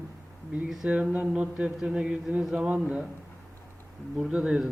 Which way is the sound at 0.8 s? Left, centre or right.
Right.